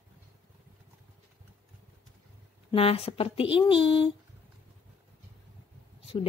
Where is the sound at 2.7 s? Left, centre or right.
Left.